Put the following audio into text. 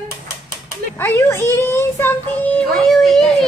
Are you eating something? What are you eating?